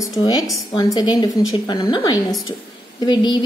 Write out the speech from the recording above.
2x, once again differentiate பண்ணோம்னா minus 2. இதுவே dv.